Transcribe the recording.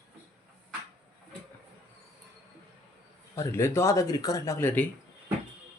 अरे लय दादागिरी करायला लागले रे.